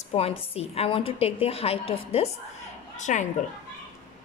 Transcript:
Point C. I want to take the height of this triangle.